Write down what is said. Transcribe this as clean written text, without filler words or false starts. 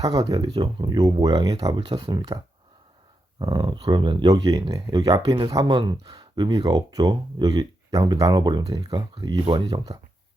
4가 돼야 되죠. 그럼 요 모양의 답을 찾습니다. 그러면 여기에 있네. 여기 앞에 있는 3은 의미가 없죠. 여기 양변 나눠버리면 되니까. 그래서 2번이 정답.